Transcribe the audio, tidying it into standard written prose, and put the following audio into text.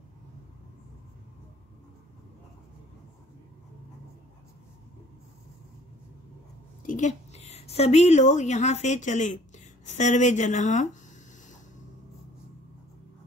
ठीक है, सभी लोग यहाँ से चले, सर्वे जनाः।